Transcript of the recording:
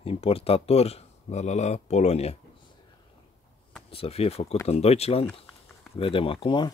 Importator, la Polonia. Să fie făcut în Deutschland. Vedem acum.